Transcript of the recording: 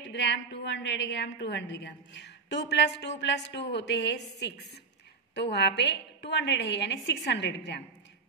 Gram, 200 gram, 200 gram. 2 plus 2 plus 2 होते हैं 6, तो वहाँ पे 200 है, यानी 600 ग्राम।